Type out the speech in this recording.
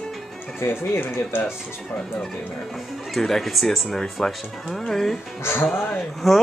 Okay, if we even get past this part, that'll be a miracle. Dude, I could see us in the reflection. Hi. Hi.